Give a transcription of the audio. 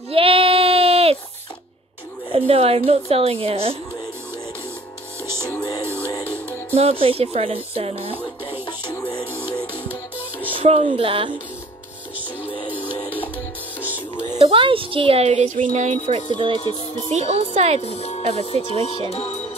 Yes! No, I'm not selling it. Not place your front and center. Prongler. The wise geode is renowned for its ability to see all sides of a situation.